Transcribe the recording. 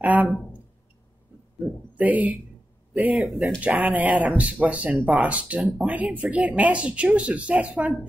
The John Adams was in Boston. Oh, I didn't forget Massachusetts. That's one.